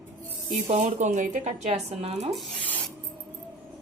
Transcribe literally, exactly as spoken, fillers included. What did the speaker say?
ఈ పాముడు కొంగు అయితే కట్ చేస్తున్నాను.